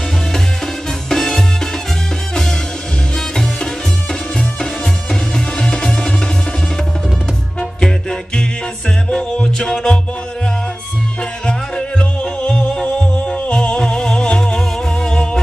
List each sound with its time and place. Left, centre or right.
1.1 s music: centre
5.3 s music: centre
7.8 s music: centre
11.4 s music: centre